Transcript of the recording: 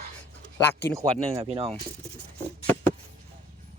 ลักกินขวดหนึ่งอะพี่น้อง